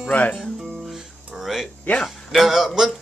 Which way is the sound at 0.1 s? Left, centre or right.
Left.